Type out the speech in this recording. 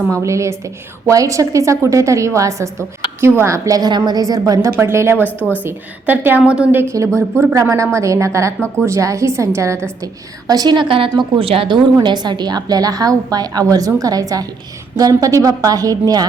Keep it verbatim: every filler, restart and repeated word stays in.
समावलेली असते. वाईट शक्तीचा कुठेतरी वास असतो किंवा आपल्या घरामध्ये जर बंद पडलेल्या वस्तू असेल तर त्यामधून देखील भरपूर प्रमाणामध्ये नकारात्मक ऊर्जा ही संचारत असते. अशी नकारात्मक ऊर्जा दूर होण्यासाठी आपल्याला हा उपाय आवर्जून करायचा आहे. गणपती बाप्पा हे ज्ञान.